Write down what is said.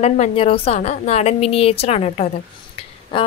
മഞ്ഞ റോസാണ്, നാടൻ മിനിയേച്ചറാണ് കേട്ടോ ഇത്.